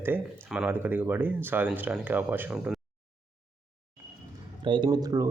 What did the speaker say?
మనం అధిక దిగుబడి సాధించడానికి అవకాశం ఉంటుంది. రైతు మిత్రులు.